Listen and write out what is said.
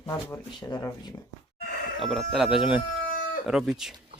Na dwór i się zaraz widzimy. Dobra, teraz będziemy robić.